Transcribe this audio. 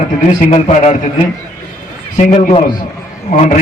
ಆಡ್ತಿದ್ವಿ, single pad ಆಡ್ತಿದ್ವಿ, single gloves on.